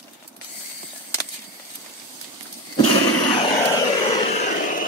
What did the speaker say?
(no speech)